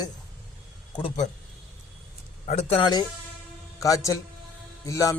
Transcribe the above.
கொடுப்பர். அடுத்த நாளே காய்ச்சல் இல்லாமல்.